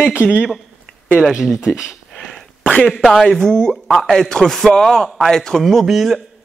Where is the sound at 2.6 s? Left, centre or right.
Centre.